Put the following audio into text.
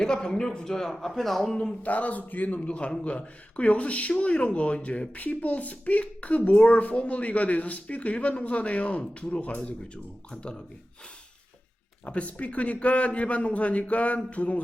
얘가 병렬 구조야. 앞에 나온 놈 따라서 뒤에 놈도 가는 거야. 그럼 여기서 쉬워, 이런 거. 이제 people speak more formally가 돼서 speak 일반 동사네요. do로 가야 되겠죠. 간단하게. 앞에 speak니까 일반 동사니까 do 동사.